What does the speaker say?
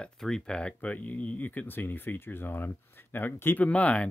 That 3-pack, but you couldn't see any features on them. Now, keep in mind,